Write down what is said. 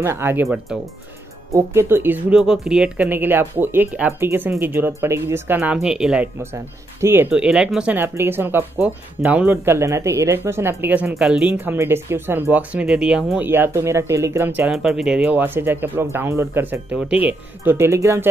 मैं आगे बढ़ता हूँ। ओके, तो इस वीडियो को क्रिएट करने के लिए आपको एक एप्लीकेशन की जरूरत पड़ेगी जिसका नाम है एलाइट मोशन। ठीक है, तो Alight motion application को आपको डाउनलोड कर लेना है। तो Alight motion application का लिंक हमने डिस्क्रिप्शन बॉक्स में दे दिया हूँ, या तो मेरा टेलीग्राम चैनल पर भी दे दिया हूँ, वहाँ से जाकर आप लोग डाउनलोड कर सकते हो। ठीक है, तो टेलीग्राम।